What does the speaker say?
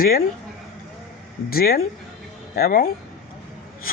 Drain এবং।